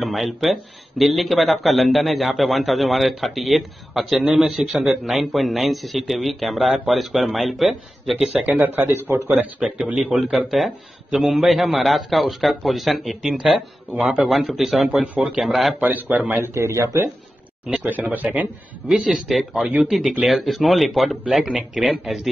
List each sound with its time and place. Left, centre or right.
0.0 s a man's voice: centre
8.5 s speech: right
9.6 s a man's voice: centre
15.8 s speech: right
16.3 s speech: right
17.8 s speech: right
19.1 s a man's voice: centre